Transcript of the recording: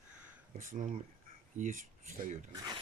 В основном есть с Toyota.